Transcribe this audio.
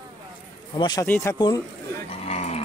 আমার সাথেই থাকুন।